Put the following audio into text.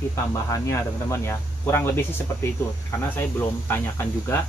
Tambahannya teman-teman ya. Kurang lebih sih seperti itu, karena saya belum tanyakan juga.